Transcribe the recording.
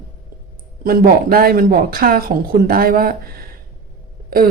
มันบอกได้มันบอกค่าของคุณได้ว่า